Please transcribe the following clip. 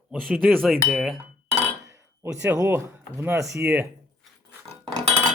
Ось сюди зайде. Оцього в нас є.